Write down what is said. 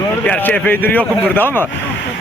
Gerçi epeydir yokum burada ama.